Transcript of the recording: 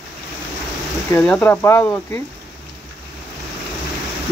Me quedé atrapado aquí.